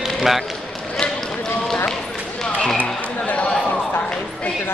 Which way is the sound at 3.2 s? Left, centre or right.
Left.